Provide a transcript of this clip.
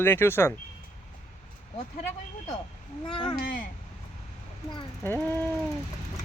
Tuition. কথাটা কইবো তো? না। হ্যাঁ। না।